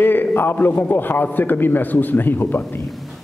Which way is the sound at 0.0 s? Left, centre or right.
Left.